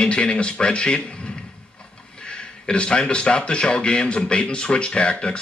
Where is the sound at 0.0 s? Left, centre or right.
Left.